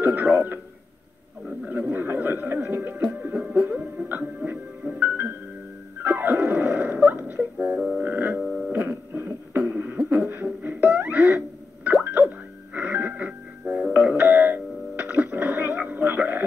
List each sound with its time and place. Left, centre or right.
0.0 s a sound: right
1.6 s music: right
3.3 s music: centre
6.0 s dog: right
7.2 s music: right
8.4 s a sound: centre
8.7 s a sound: right
9.7 s beatboxing: right
10.3 s music: right
13.9 s doorbell: right